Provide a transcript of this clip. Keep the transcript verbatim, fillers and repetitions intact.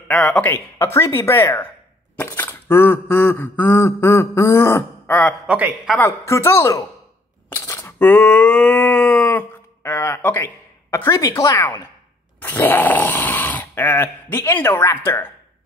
Uh, okay, a creepy bear. Uh, okay, how about Cthulhu? Uh, okay, a creepy clown. Uh, the Indoraptor.